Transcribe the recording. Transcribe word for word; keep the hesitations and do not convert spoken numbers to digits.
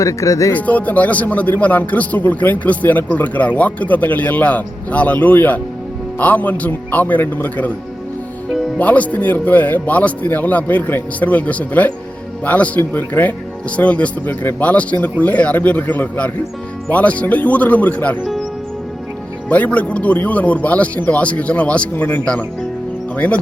இருக்கிறது. கிறிஸ்தவத்தின் ரகசியம் என்ன தெரியுமா? நான் கிறிஸ்துவுக்குள் இருக்கிறேன், கிறிஸ்து எனக்குள் இருக்கிறார். வாக்குத்தத்தங்கள் எல்லாம் ஹல்லேலூயா ஆம் என்றும் ஆமென் என்றும் இருக்கிறது. பாலஸ்தீனியத்துல பாலஸ்தீனியாவில் நான் போயிருக்கிறேன். இஸ்ரவேல் தேசத்துல பாலஸ்தீன் போயிருக்கிறேன், இஸ்ரவேல் தேசத்துக்கு போயிருக்கிறேன். பாலஸ்தீனுக்குள்ளே அரபியர்கள் இருக்கிறார்கள், பாலஸ்தீனில் யூதர்களும் இருக்கிறார்கள். பைபிளை கொடுத்து ஒரு யூதன் ஒரு பாலஸ்தீனத்தை வாசிக்க சொன்னா வாசிக்க மாட்டேன்ட்டானா. அவன் என்ன?